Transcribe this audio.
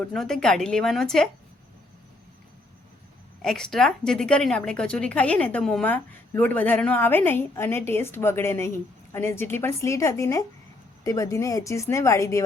લોટનો તે કાઢી લેવાનો છે એક્સ્ટ્રા, જેથી કરીને આપણે કચોરી ખાઈએ ને તો મોંમાં લોટ વધારાનો આવે નહીં અને ટેસ્ટ બગડે નહીં. અને જેટલી પણ સ્લીટ હતી ને તે બધીને એચીસને વાળી દેવા.